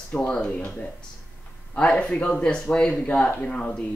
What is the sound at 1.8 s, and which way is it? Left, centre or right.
Speech, left.